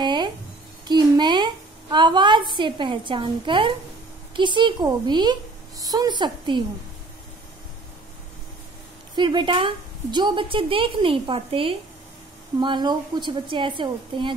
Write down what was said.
है कि मैं आवाज से पहचान कर किसी को भी सुन सकती हूँ। फिर बेटा जो बच्चे देख नहीं पाते, मान लो कुछ बच्चे ऐसे होते हैं।